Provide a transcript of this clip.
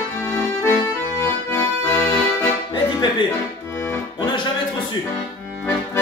Eh, dit Pépé, on n'a jamais trop su.